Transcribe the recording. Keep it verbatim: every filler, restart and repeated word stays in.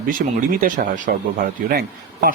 এবং রিমিতা সাহার সর্বভারতীয় র্যাঙ্ক।